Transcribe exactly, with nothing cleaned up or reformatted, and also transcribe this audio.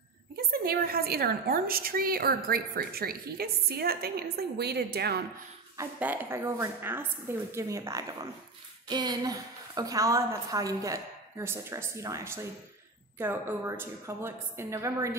I guess the neighbor has either an orange tree or a grapefruit tree. Can you guys see that thing? It's like weighted down. I bet if I go over and ask, they would give me a bag of them. In Ocala, that's how you get your citrus. You don't actually go over to Publix. In November and